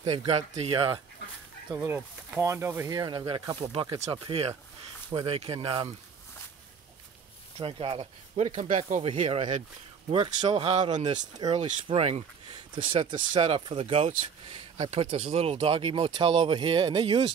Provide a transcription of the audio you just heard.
They've got the little pond over here, and I've got a couple of buckets up here where they can drink out of. We're going to come back over here. I had worked so hard on this early spring to set the setup for the goats. I put this little doggy motel over here, and they use